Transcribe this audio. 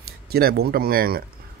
Chiếc này 400 ngàn ạ.